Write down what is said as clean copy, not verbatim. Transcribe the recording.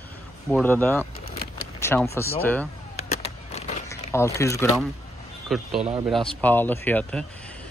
Burada da çam fıstığı 600 gram 40 dolar, biraz pahalı fiyatı.